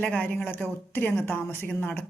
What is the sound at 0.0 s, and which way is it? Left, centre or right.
A woman's voice, left.